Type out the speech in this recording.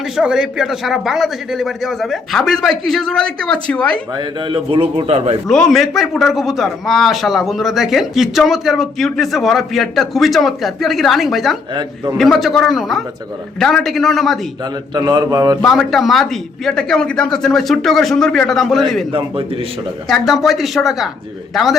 সহকারে এই পেয়ারটা সারা বাংলাদেশে ডেলিভারি দেওয়া যাবে। হাফিজ ভাই, কিসের জোড়া দেখতে পাচ্ছি ভাই? ভাই, এটা হলো ব্লু পোটার ভাই। ব্লু মেঘপাই পুটার কবুতর। মাশাআল্লাহ বন্ধুরা দেখেন কি চমৎকার এবং কিউটনেসে ভরা পেয়ারটা, খুবই চমৎকার। পেয়ারটা কি রানিং ভাই জান? একদম। ডিম বাচ্চা করানো না? ডিম বাচ্চা করা। ডানাটা কি নর না মাদি? ডানেরটা নর, বামেরটা মাদি। পেয়ারটা কেমন কি দাম চাচ্ছেন ভাই? ছোট্ট করে সুন্দর পেয়ারটা দাম বলে দিবেন। একদম 3500 টাকা। একদম 3500 টাকা। জি ভাই। আমাদের।